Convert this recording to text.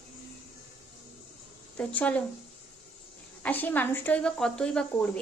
তো চলো, আর সেই মানুষটাই বা কতই বা করবে।